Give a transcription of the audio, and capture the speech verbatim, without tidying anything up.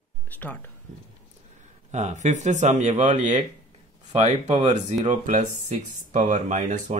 Start. Fifth sum, evaluate five power zero plus six power minus one.